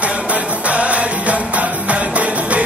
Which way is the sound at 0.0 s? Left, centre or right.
Right.